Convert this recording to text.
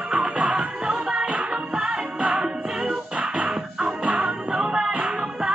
I want nobody, nobody but you. I want nobody, nobody.